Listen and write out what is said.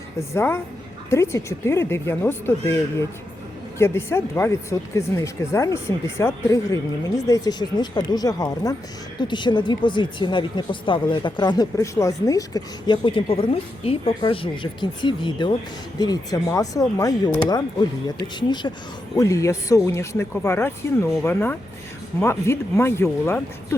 За 34,99. 52% знижки замість 73 гривні. Мені здається, що знижка дуже гарна. Тут ще на дві позиції навіть не поставила, я так рано прийшла знижки. Я потім повернусь і покажу вже в кінці відео. Дивіться, масло майола, олія точніше, олія соняшникова, рафінована від майола. Тут